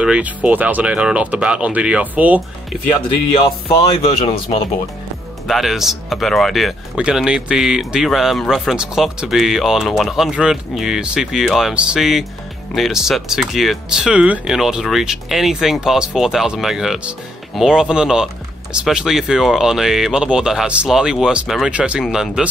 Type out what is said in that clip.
Reach 4800 off the bat on DDR4. If you have the DDR5 version of this motherboard, that is a better idea. We're going to need the DRAM reference clock to be on 100, new CPU IMC, need to set to gear 2 in order to reach anything past 4000 megahertz. More often than not, especially if you're on a motherboard that has slightly worse memory tracing than this